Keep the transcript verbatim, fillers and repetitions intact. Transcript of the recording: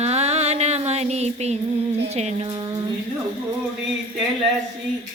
జ్ఞానమనిపించెను. నిన్ను గుడి తెలసి.